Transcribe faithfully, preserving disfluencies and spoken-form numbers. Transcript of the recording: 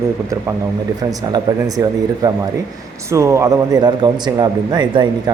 கொடுத்துருப்பாங்க அவங்க டிஃப்ரென்ஸ் நல்லா ப்ரெக்னன்சி வந்து இருக்கிற மாதிரி. ஸோ அதை வந்து எல்லோரும் கவனிச்சிங்களா அப்படின்னா இதுதான் இன்றைக்கி.